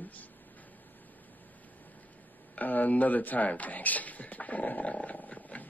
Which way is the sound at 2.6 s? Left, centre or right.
Left.